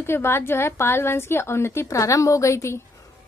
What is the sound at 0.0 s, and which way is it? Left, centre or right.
A woman's voice, left.